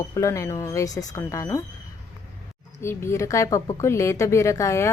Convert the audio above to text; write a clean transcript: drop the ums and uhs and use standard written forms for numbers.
పప్పులో నేను వేసేసుకుంటాను. ఈ బీరకాయ పప్పుకు లేత బీరకాయ.